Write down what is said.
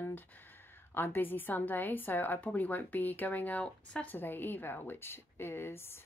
I'm busy Sunday, so I probably won't be going out Saturday either, which is